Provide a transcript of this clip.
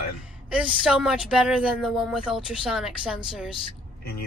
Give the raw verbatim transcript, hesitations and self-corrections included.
This is so much better than the one with ultrasonic sensors. And you